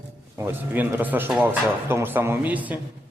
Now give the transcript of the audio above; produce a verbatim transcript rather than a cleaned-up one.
Ось він розташувався в тому ж самому місці.